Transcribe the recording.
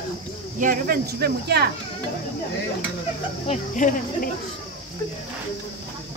Ye, Reverend chive mo kya?